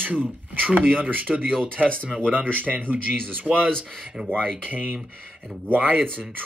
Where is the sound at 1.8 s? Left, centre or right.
Left.